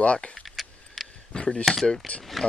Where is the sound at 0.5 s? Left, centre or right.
Centre.